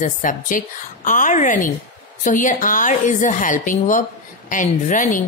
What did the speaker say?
The subject. Are running. So here are is a helping verb and running.